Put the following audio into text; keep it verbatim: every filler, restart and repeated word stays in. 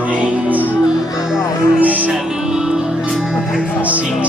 Eight, seven, six.